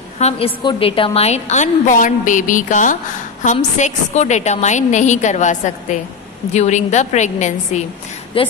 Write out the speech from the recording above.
हम इसको determine, unborn baby का हम सेक्स को डिटरमाइन नहीं करवा सकते during the pregnancy. The